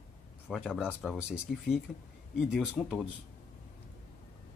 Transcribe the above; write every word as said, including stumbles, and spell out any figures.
Forte abraço para vocês que ficam e Deus com todos.